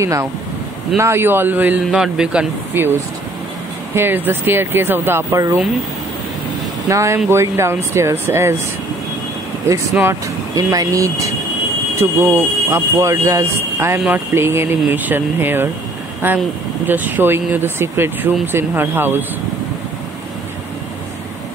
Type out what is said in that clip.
Now you all will not be confused. Here is the staircase of the upper room. Now I am going downstairs as it's not in my need to go upwards, as I am not playing any mission here. I am just showing you the secret rooms in her house.